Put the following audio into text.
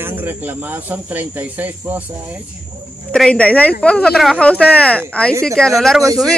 Han reclamado, son 36 pozas hechas. 36 pozos ha trabajado usted ahí sí que a lo largo de su vida.